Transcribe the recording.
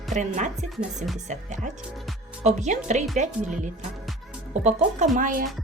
13 на 75, об'єм 3,5 мл. Упаковка має